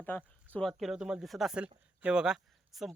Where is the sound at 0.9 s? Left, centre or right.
Centre.